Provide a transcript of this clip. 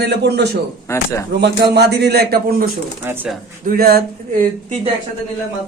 নিলে 1500। আচ্ছা। রোমাকাল মাদি নিলে একটা 1500। আচ্ছা। দুইটা তিনটা একসাথে নিলে মাত্র।